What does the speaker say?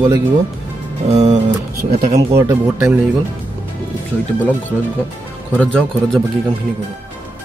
লাগিব। চ' এটা কাম কৰোঁতে বহুত টাইম লাগি গ'ল। চ' এতিয়া বলক ঘৰত যাওঁ, ঘৰত যাওঁ, বাকী কামখিনি কৰোঁ।